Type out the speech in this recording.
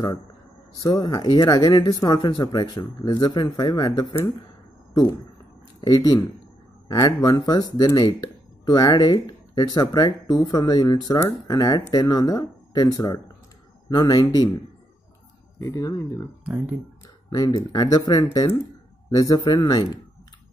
Rod. So here again it is small friend subtraction. Less the friend 5, add the friend 2. 18. Add 1 first, then 8. To add 8, let's subtract 2 from the units rod and add 10 on the tens rod. Now 19. 18 or 19? 19. 19. Add the friend 10, less the friend 9.